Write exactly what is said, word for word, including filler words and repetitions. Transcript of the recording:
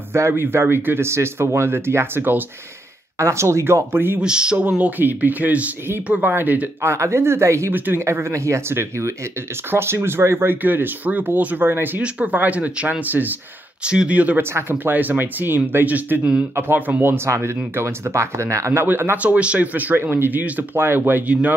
Very, very good assist for one of the Diatta goals. And that's all he got. But he was so unlucky because he provided, at the end of the day, he was doing everything that he had to do. He, his crossing was very, very good. His through balls were very nice. He was providing the chances to the other attacking players in my team. They just didn't, apart from one time, they didn't go into the back of the net. And that was, and that's always so frustrating when you've used a player where you know